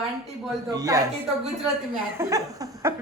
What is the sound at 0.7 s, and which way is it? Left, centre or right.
Speech, centre.